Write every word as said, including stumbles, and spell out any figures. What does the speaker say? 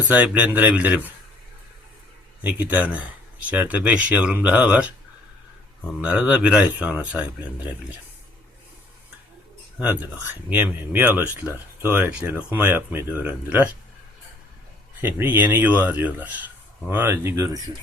Sahiplendirebilirim. İki tane. İçeride beş yavrum daha var. Onları da bir ay sonra sahiplendirebilirim. Hadi bakayım. Yemeğe alıştılar. Tuvaletlerini kuma yapmayı da öğrendiler. Şimdi yeni yuva arıyorlar. Haydi görüşürüz.